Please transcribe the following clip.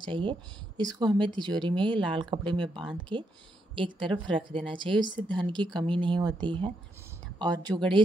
चाहिए। इसको हमें तिजोरी में लाल कपड़े में बांध के एक तरफ रख देना चाहिए, उससे धन की कमी नहीं होती है। और जो गणेश।